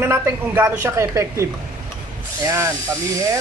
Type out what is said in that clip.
Tingnan natin kung gaano siya ka-effective. Ayan, pamihit.